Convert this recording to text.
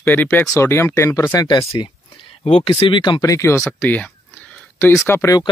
पेरीपैक sodium 10% SC, वो किसी भी कंपनी की हो सकती है। तो इसका प्रयोग।